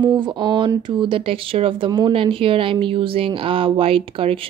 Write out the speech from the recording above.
Move on to the texture of the moon, and here I'm using a white correction.